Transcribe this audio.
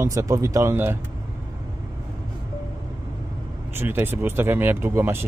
Powitalne, czyli tutaj sobie ustawiamy, jak długo ma się